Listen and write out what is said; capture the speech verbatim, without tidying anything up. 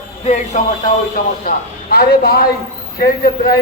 যে এই সমস্যা ওই সমস্যা। আরে ভাই, সেই যে প্রায়।